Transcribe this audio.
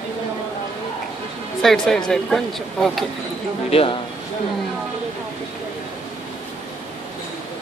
Side side side కొంచెం. Okay. Video.